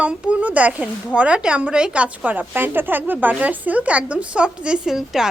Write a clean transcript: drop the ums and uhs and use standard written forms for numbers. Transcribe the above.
সম্পূর্ণ দেখেন ভরাট এমব্রয়ডারি কাজ করা। প্যান্টটা থাকবে বাটার সিল্ক, একদম সফট যে সিল্কটা।